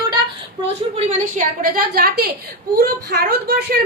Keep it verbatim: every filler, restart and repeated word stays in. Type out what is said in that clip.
ভিডিওটা প্রচুর পরিমাণে শেয়ার করে যাও, যাতে পুরো ভারতবর্ষের।